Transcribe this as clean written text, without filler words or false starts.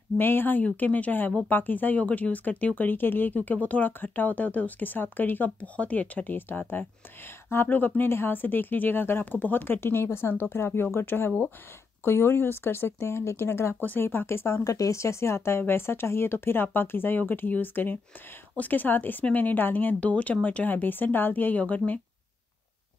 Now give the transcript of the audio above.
मैं यहाँ यूके में जो है वो पाकीज़ा योगर्ट यूज़ करती हूँ कड़ी के लिए, क्योंकि वो थोड़ा खट्टा होता है तो उसके साथ कड़ी का बहुत ही अच्छा टेस्ट आता है। आप लोग अपने लिहाज से देख लीजिएगा, अगर आपको बहुत खट्टी नहीं पसंद तो फिर आप योगर्ट जो है वो कोई और यूज़ कर सकते हैं, लेकिन अगर आपको सही पाकिस्तान का टेस्ट जैसे आता है वैसा चाहिए तो फिर आप पाकीज़ा योगर्ट ही यूज़ करें। उसके साथ इसमें मैंने डाली है 2 चम्मच जो है बेसन डाल दिया योगर्ट में।